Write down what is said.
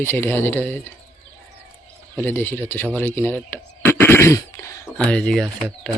ওই সাইডে, হ্যাঁ, যেটা ওটা দেশির হচ্ছে সবার ওই কিনারেরটা। আর এদিকে আছে একটা।